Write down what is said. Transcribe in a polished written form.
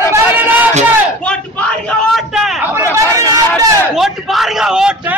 போட்டு பாருங்க ஓட்ட, போட்டு பாருங்க ஓட்ட.